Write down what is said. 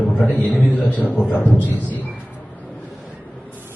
కోట్లు అంటే 8 లక్షల కోట్ల అప్పు చేసి.